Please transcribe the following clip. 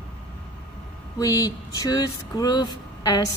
We choose groove as